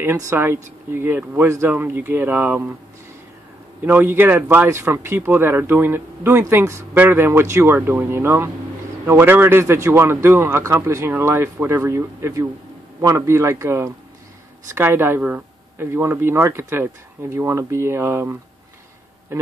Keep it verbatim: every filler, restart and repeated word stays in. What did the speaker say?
Insight, you get wisdom, you get um, you know, you get advice from people that are doing doing things better than what you are doing. You know, you know, whatever it is that you want to do, accomplish in your life, whatever you, if you want to be like a skydiver, if you want to be an architect, if you want to be um, an